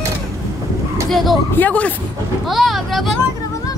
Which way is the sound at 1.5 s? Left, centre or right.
Left.